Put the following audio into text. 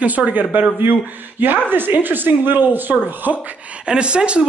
Can sort of get a better view. You have this interesting little sort of hook, and essentially